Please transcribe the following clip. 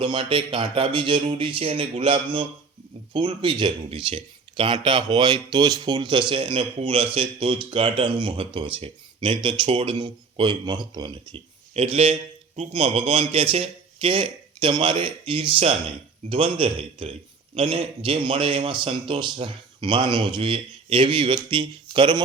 માટે કાંટા બી જરૂરી છે અને ગુલાબનો ફૂલ બી જરૂરી છે. કાંટા હોય તો જ ફૂલ થશે અને ફૂલ હશે તો જ કાંટાનું મહત્ત્વ છે, નહીં તો છોડનું કોઈ મહત્ત્વ નથી. એટલે ટૂંકમાં ભગવાન કહે છે કે તમારે ઈર્ષા નહીં, દ્વંદ્વ રહિત રહી અને જે મળે એમાં સંતોષ માનવો જોઈએ. એવી વ્યક્તિ કર્મ.